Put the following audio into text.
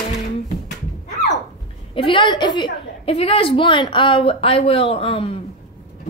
Ow! If you guys want, I will.